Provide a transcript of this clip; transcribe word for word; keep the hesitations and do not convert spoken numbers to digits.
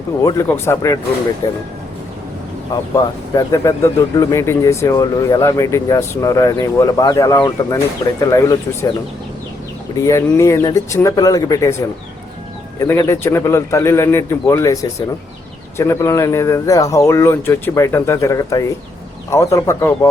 ఓట్లకి ఒక separate room పెట్టాను. అబ్బా, పెద్ద పెద్ద దొడ్లు మెయింటైన్ చేసేవాళ్ళు ఎలా మెయింటైన్ చేస్తున్నారు అని, వాళ్ళ బాధ ఎలా ఉంటుందని ఇప్పుడైతే లైవ్లో చూశాను. ఇప్పుడు ఇవన్నీ ఏంటంటే చిన్నపిల్లలకి పెట్టేశాను. ఎందుకంటే చిన్నపిల్లల తల్లిలన్నింటినీ బోన్లు వేసేసాను. చిన్నపిల్లలు అనేది ఏంటంటే హౌల్లోంచి వచ్చి బయటంతా తిరుగుతాయి, అవతల పక్క.